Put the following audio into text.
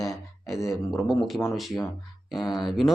இது ரொம்ப முக்கியமான விஷயம்.